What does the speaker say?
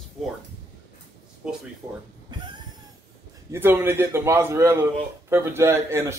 It's 4. It's supposed to be 4. You told me to get the mozzarella, pepper jack, and the